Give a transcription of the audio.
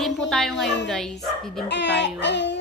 Didim po tayo ngayon, guys. Didim po tayo.